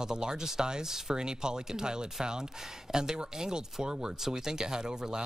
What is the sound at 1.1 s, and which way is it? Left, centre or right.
Speech, right.